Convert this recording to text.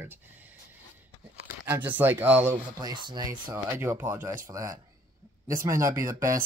I'm just like all over the place tonight, so I do apologize for that. This might not be the best.